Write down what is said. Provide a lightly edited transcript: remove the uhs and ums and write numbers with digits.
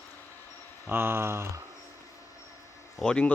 아, 어린 것.